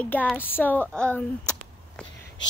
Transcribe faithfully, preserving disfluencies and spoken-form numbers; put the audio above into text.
Guys, so um.